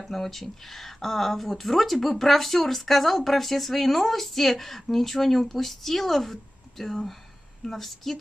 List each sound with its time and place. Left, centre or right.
0.0 s speech: centre